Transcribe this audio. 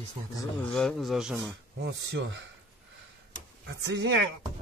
Зажима. Вот все. Отсоединяем.